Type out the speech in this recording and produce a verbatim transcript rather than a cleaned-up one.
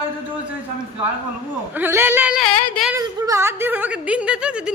আমি লে লে লে, দে পুরো হাত দিয়ে আমাকে দিন দে তো যদি।